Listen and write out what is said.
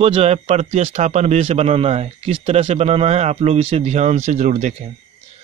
जो है प्रतिस्थापन विधि से बनाना है। किस तरह से बनाना है आप लोग इसे ध्यान से जरूर देखें।